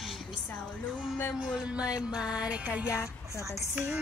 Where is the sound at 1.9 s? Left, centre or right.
Centre.